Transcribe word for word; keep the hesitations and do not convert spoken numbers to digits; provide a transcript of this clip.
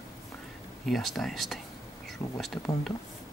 Y hasta este. Subo este punto.